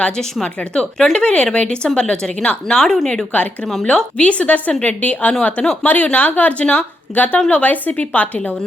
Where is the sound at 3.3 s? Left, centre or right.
Left.